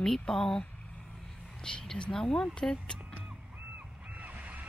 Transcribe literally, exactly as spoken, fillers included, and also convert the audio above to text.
Meatball. She does not want it.